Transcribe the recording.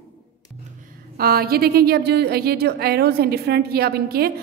ये देखें कि अब जो ये जो एरोज़ हैं डिफरेंट, ये अब इनके।